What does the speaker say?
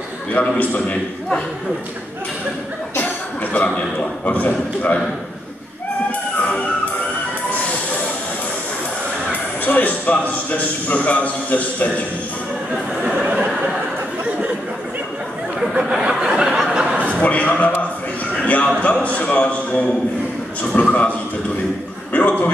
Já jdu místo něj. Je to na mě, vole. Dobře, hraj. Co jest vás zde procházíte teď? Spolíhám na vás, Já ptal se vás dvou, co procházíte tudy. My odpovídáme.